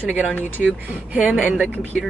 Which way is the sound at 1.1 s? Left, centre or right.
Right.